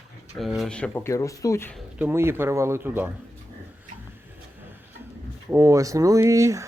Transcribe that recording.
Ще поки ростуть, то ми її перевели туди. Ось, ну і.